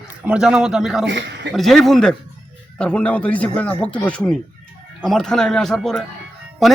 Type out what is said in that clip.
আমার জানা মতো আমি কারো মানে যেই ফোন দেখ তার ফোনটা মতো রিসিভ করে তার বক্তব্য শুনি। আমার থানায় আমি আসার পরে।